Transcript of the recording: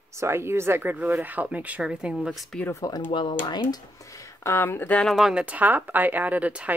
So I use that grid ruler to help make sure everything looks beautiful and well aligned. Then along the top, I added a